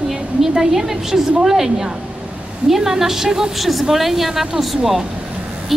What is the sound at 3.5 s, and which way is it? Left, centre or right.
A woman's voice, centre.